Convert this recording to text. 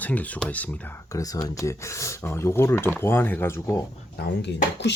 생길 수가 있습니다. 그래서 이제 요거를 좀 보완해 가지고 나온 게 이제.